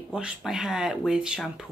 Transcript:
Washed my hair with shampoo.